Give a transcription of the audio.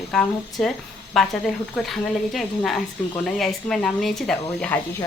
কারণ হচ্ছে বাচ্চাদের হুট করে ঠান্ডা লেগে যায়, এই জন্য আইসক্রিম করো না। এই আইসক্রিমের নাম নিয়েছি, দেখো ওই যে হাজির।